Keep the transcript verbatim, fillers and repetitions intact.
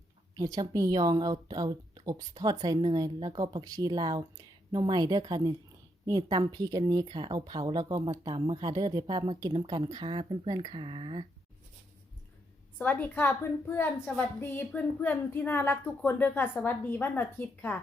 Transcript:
เห็ดแชมปิญองเอาเอาอบทอดใส่เนย แล้วก็ผักชีลาวหน่อไม้เด้อค่ะนี่ นี่ตำพริกอันนี้ค่ะ เอาเผาแล้วก็มาตำมาค่ะเด้อเดี๋ยวพามากินนำกันค่ะเพื่อนๆค่ะ สวัสดีค่ะเพื่อนๆ สวัสดีเพื่อนๆที่น่ารักทุกคนด้วยค่ะ สวัสดีวันอาทิตย์ค่ะ